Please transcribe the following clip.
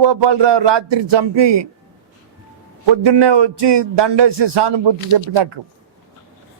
గోపాలరావు రాత్రి చంపి పొద్దున్నే వచ్చి దండేసి సానుభూతి చెప్పినట్లు.